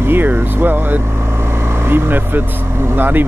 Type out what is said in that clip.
Years. Well, even if it's not even